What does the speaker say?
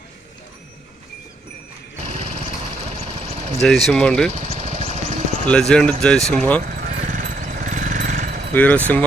జయసింహ అండి, లెజెండ్ జయసింహ, వీరసింహ.